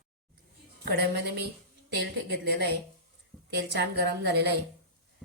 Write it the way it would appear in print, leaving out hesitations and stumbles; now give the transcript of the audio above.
कढईमध्ये मी तेल घेतलेलं आहे. तेल छान गरम झालेलं आहे.